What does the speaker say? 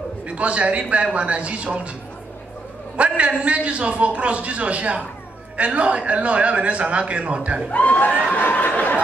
Because I read Bible and I see something. When they nail Jesus for cross, Jesus shout, "Eloi, Eloi, Ebenezer no time."